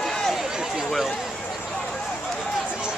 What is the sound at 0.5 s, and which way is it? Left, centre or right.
Speech, centre.